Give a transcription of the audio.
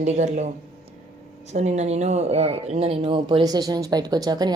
చండీగఢ్లో. So నిన్న నేను police station నుంచి బయటకు వచ్చాక నేను.